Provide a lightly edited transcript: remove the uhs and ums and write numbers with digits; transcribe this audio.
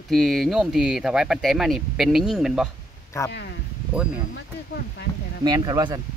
ที่โยมที่ถวายปัจจัยมานี่เป็นแม่ญิงแม่นบ่ ครับ จ้า โอ้ย แม่น มาคือความฝันแต่ละ แม่นคันว่าซั่น